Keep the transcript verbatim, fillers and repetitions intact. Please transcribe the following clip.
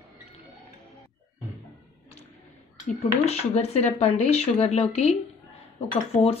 ఇప్పుడు sugar syrup అండి. షుగర్లోకి ఒక ఫోర్